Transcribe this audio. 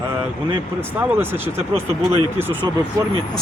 Вони представилися, чи це просто були якісь особи в формі?